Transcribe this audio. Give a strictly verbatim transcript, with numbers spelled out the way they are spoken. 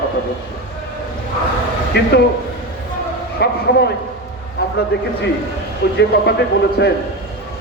কথা বলছি। কিন্তু সব সময় আমরা দেখেছি, ওই যে কথাটি বলেছেন।